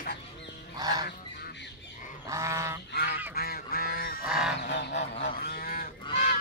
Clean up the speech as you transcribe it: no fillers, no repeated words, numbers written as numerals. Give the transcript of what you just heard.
(no speech)